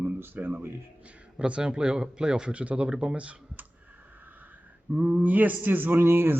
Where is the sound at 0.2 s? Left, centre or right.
Right.